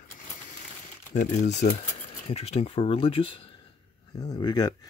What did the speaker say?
That is interesting for religious. Yeah, we got